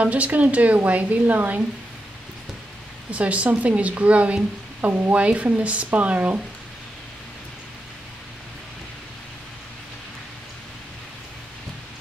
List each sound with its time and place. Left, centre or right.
0.0 s a woman's voice: right
3.1 s a woman's voice: right